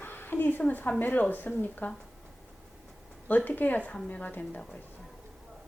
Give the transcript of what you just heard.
가만히 있으면 삼매를 얻습니까? 어떻게 해야 삼매가 된다고 했어요?